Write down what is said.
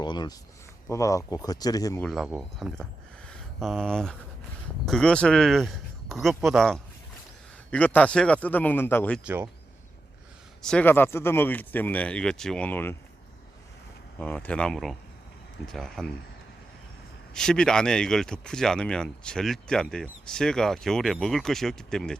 오늘 뽑아갖고 겉절이 해 먹으려고 합니다. 그것보다 이거 다 새가 뜯어먹는다고 했죠. 새가 다 뜯어먹기 때문에 이것 지금 오늘 대나무로 이제 한 10일 안에 이걸 덮으지 않으면 절대 안 돼요. 새가 겨울에 먹을 것이 없기 때문에.